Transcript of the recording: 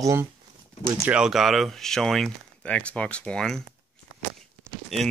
Problem with your Elgato showing the Xbox One in